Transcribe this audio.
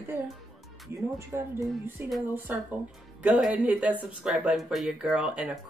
There. You know what you got to do. You see that little circle. Go ahead and hit that subscribe button for your girl. And of